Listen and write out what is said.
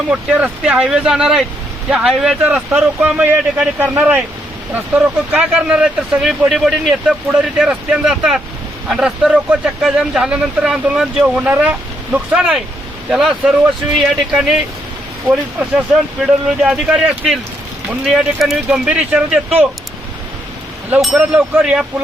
मोठे रस्ते हायवे जाणार आहेत, त्या हायवेचा रस्ता रोको आम्ही या ठिकाणी करणार आहे. रस्ता रोको का करणार आहे? तर सगळी बडी बडी नेतं पुढारी त्या रस्त्याने जातात आणि रस्ता रोको चक्काजाम झाल्यानंतर आंदोलनात जे होणारा नुकसान आहे त्याला सर्वस्वी या ठिकाणी पोलीस प्रशासन, PWD अधिकारी असतील, म्हणून या ठिकाणी मी गंभीर इशारा देतो, लवकरात लवकर या पुला.